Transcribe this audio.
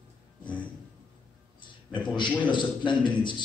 Hein? Mais pour jouir de cette pleine bénédiction,